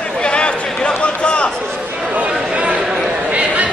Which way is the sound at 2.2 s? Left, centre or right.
Right.